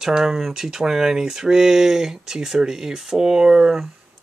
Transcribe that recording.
Term T29E3, T30E4.